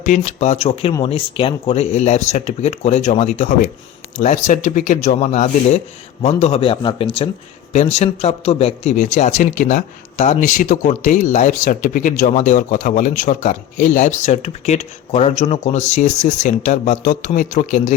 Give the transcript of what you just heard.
Print বা চোখের মণি scan করে এই লাইফ সার্টিফিকেট করে জমা দিতে হবে। লাইফ সার্টিফিকেট জমা না দিলে বন্ধ হবে আপনার পেনশন। পেনশনপ্রাপ্ত ব্যক্তি বেঁচে আছেন কিনা তা নিশ্চিত করতেই লাইফ সার্টিফিকেট জমা দেওয়ার কথা বলেন সরকার। এই লাইফ সার্টিফিকেট করার জন্য কোনো সিএসসি সেন্টার বা তথ্যমিত্র কেন্দ্রে।